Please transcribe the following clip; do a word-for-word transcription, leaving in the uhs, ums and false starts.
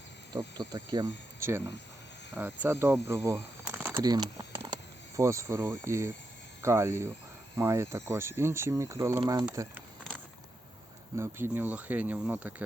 Тобто таким чином. Це добриво, крім фосфору і калію, має також інші мікроелементи, необхідні лохині, воно таке.